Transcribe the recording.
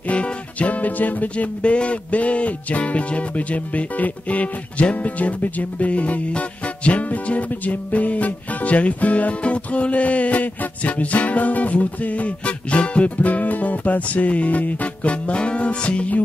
Djembe, djembe, djembe, bé, djembe, djembe, djembe, eh, eh, djembe, djembe, djembe, djembe, djembe, djembe. J'arrive plus à me contrôler, cette musique m'a envoûté, je ne peux plus m'en passer. Comme un.